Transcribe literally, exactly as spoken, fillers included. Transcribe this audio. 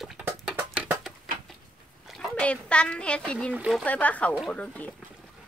ไปสั้นเฮ็ดสิดินตกใส่ผ้าเขาเขาตะกี้